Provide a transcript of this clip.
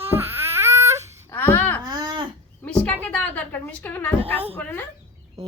মিশকাকে দেওয়া দরকার, মিশকাকে নানু কাজ করে না।